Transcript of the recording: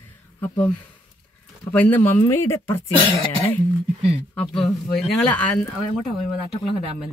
അപ്പം ഇന്ന് മമ്മിയുടെ പർച്ചേസിങ്ങാണ്. അപ്പം ഞങ്ങൾ എങ്ങോട്ടാ പോയി? അട്ടക്കുളങ്ങര.